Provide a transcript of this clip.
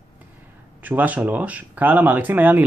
תשובה 3, קהל המעריצים היה.